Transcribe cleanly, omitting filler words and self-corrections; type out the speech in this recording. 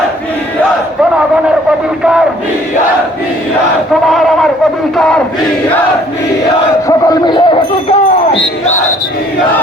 জনগণের অধিকার, তোমার আমার অধিকার, সকল মিলে অধিকার।